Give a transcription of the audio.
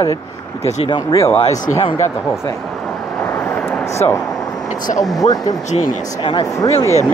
It because you don't realize you haven't got the whole thing. So it's a work of genius, and I freely admit.